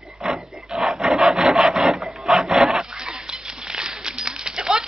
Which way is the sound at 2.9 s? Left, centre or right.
Centre.